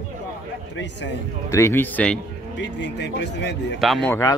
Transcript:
3.100. 3.100. Pedindo, tem preço de vender. Tá mojado.